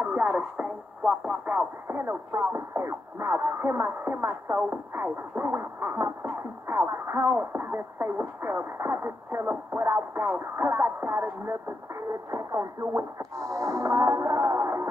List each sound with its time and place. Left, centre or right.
0.0 s speech: centre
1.4 s music: right
2.0 s speech: right